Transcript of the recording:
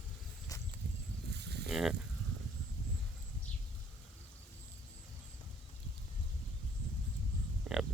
นี่ฮะ ครับ